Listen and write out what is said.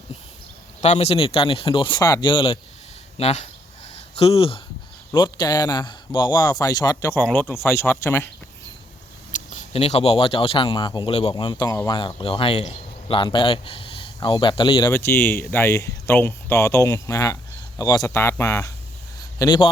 ถ้าไม่สนิทกันเนี่ยโดนฟาดเยอะเลย นะ คือ รถแกนะบอกว่าไฟช็อตเจ้าของรถไฟช็อตใช่ไหม ทีนี้เขาบอกว่าจะเอาช่างมา ผมก็เลยบอกว่าไม่ต้องเอามาหรอกเดี๋ยวให้หลานไปเอาแบตเตอรี่แล้วไปจี้ไดตรงต่อตรงนะฮะแล้วก็สตาร์ทมา ทีนี้พอ